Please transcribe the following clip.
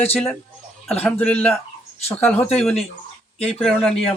ছিলেন। আলহামদুলিল্লাহ, সকাল হতেই উনি এই প্রেরণা নিয়ে।